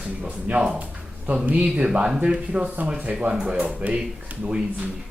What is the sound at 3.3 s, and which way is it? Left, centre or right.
Speech, centre.